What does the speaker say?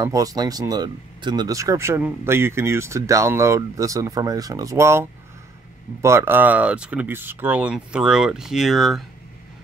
I'll post links in the description that you can use to download this information as well. But it's going to be scrolling through it here.